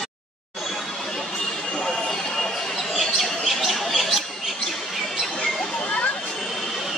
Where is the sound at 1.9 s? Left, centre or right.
Centre.